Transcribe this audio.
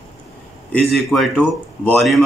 Is equal to volume.